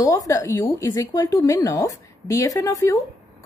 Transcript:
Of the u is equal to min of dfn of u,